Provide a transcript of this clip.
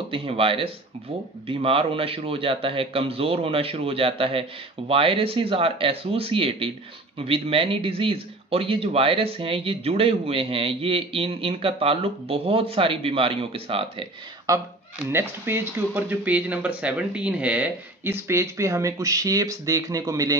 होते हैं वायरस, वो बीमार होना शुरू हो जाता है, कमज़ोर होना शुरू हो जाता है। Viruses are associated with many disease, और ये जो वायरस हैं ये जुड़े हुए हैं, ये इनका ताल्लुक बहुत सारी बीमारियों के साथ है। अब नेक्स्ट पेज के ऊपर जो पेज नंबर 17 है, इस पेज पे हमें कुछ शेप्स देखने को मिलेंगे।